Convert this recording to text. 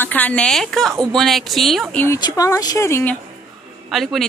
Uma caneca, o bonequinho e tipo uma lancheirinha. Olha que bonito.